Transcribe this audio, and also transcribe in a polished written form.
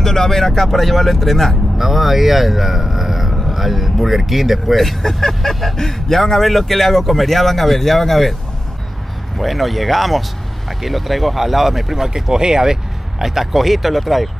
A ver acá para llevarlo a entrenar. Vamos a ir al Burger King después. Ya van a ver lo que le hago comer, ya van a ver, ya van a ver. Bueno, llegamos. Aquí lo traigo al lado de mi primo, hay que coger, a ver. Ahí está, cojito lo traigo.